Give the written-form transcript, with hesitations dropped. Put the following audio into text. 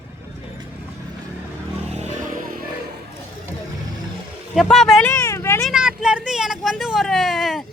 எப்பா வெளிநாட்டுல இருந்து எனக்கு வந்து ஒரு